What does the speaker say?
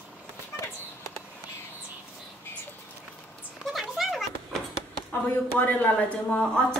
अब यो करेलालाई चाहिँ म अचार।